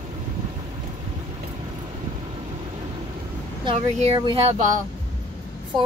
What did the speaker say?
Over here we have a four.